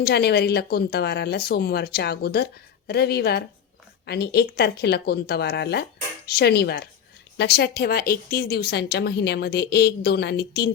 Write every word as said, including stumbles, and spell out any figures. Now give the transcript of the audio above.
जानेवारीला कोणता वार आला? सोमवारच्या अगोदर रविवार. आणि एक तारखेला कोणता वार आला? शनिवार. लक्षात ठेवा, एकतीस दिवसांच्या महिन्यामध्ये एक, दोन आणि तीन.